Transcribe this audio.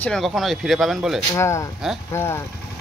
ছিলেন কখনো যে ফিরে পাবেন বলে? হ্যাঁ। হ্যাঁ। হ্যাঁ।